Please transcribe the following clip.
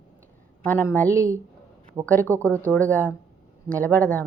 మనం మళ్ళీ ఒకరికొకరు తోడుగా నిలబడదాము.